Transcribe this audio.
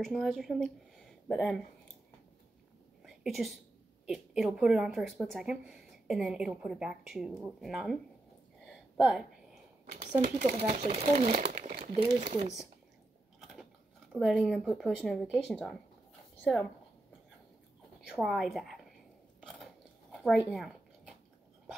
Personalized or something, but it just, it'll put it on for a split second, and then it'll put it back to none. But some people have actually told me theirs was letting them put push notifications on. So try that right now.